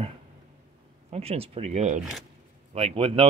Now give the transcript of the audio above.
Functions pretty good. Like with no